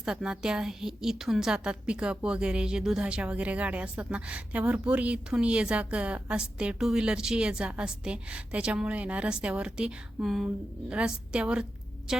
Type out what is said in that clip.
असतात ना, त्या इथून जातात. पिकअप वगैरे जे दुधाच्या वगैरे गाड्या असतात ना, त्या भरपूर इथून ये जा असते, टू व्हीलरची ये जा असते. त्याच्यामुळे ना रस्त्यावरच्या.